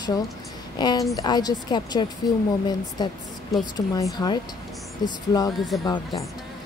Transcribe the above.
Show, and I just captured few moments that's close to my heart. This vlog is about that.